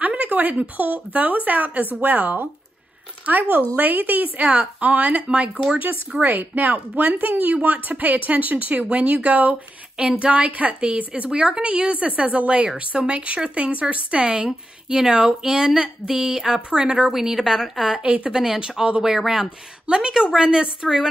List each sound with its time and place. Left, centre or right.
0.0 s a woman's voice: right
17.1 s speech: centre
18.0 s a woman's voice: right
18.3 s speech: centre